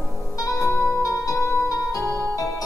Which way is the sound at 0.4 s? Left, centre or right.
Left.